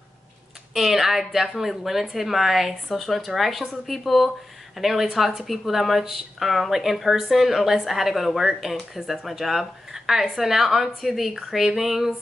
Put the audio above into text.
And I definitely limited my social interactions with people. I didn't really talk to people that much, like in person, unless I had to go to work, and because that's my job. Alright, so now on to the cravings.